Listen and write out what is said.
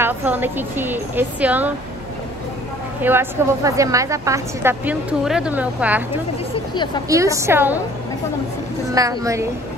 Tava falando aqui que esse ano eu acho que eu vou fazer mais a parte da pintura do meu quarto. Esse aqui, ó, só E o chão, Como é que é o nome disso aqui? Mármore.